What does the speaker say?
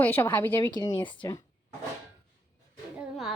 এইসব হাবি জাবি কিনে নিয়ে এসছো।